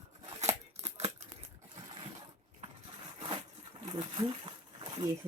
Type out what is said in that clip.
দেখি কি।